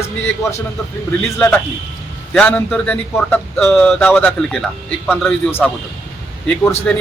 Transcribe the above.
मी एक वर्षानंतर फिल्म रिलीजला टाकली, त्यानंतर त्यांनी कोर्टात दावा दाखल केला एक 15-20 दिवस अगोदर. एक वर्ष त्यांनी.